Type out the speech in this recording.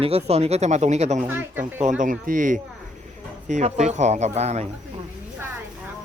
นี่ก็โซนนี้ก็จะมาตรงนี้กับตรงนู้นตรงโซนตรงที่แบบซื้อของกลับบ้านอะไรอย่างเงี้ย ใช่ค่ะ